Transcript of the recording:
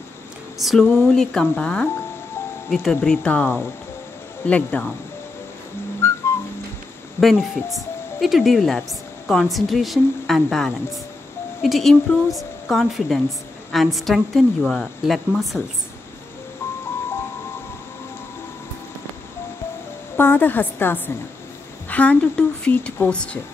Slowly come back with a breath out. Leg down. Benefits. It develops concentration and balance. It improves confidence and strengthens your leg muscles. Padahastasana. Hand to feet posture.